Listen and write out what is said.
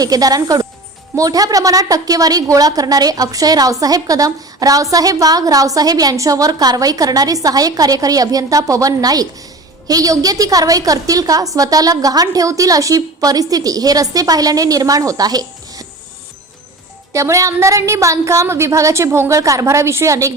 ठेकेदारांकडून मोठ्या प्रमाणात टक्केवारी गोळा करणारे अक्षय रावसाहेब कदम, रावसाहेब वाघ, रावसाहेब यांच्यावर कारवाई करणारे सहाय्यक कार्यकारी अभियंता पवन नाईक हे योग्य ती कारवाई करतील का, स्वतःला गहाण ठेवतील अशी परिस्थिती हे रस्ते पाहिल्याने निर्माण होत आहे. त्यामुळे आमदारांनी बांधकाम विभागाचे भोंगळ कारभाराविषयी अनेक